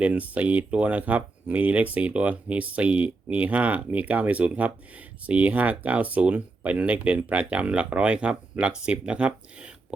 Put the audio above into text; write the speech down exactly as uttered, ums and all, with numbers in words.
ด่น สี่ ตัวนะครับ มีเลข สี่ ตัว มี สี่ มี ห้า มี เก้า มี ศูนย์ ครับ สี่ ห้า เก้า ศูนย์ เป็นเลขเด่นประจำหลักร้อยครับ หลัก สิบ นะครับ